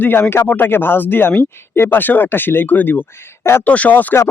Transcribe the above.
দিকে আমি কাপড়টাকে ভাঁজ দিয়ে আমি এ পাশেও একটা সেলাই করে দিব। এত সহজ করে।